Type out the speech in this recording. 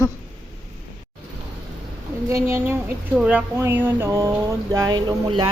Ganyan yung itsura ko ngayon, oh, dahil umulan.